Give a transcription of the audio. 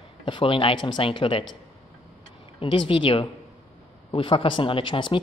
The following items are included. In this video, we'll be focusing on the transmitter.